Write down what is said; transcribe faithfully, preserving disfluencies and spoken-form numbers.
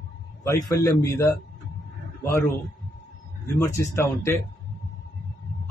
వైఫల్యం మీద వారు విమర్శిస్తూ ఉంటే.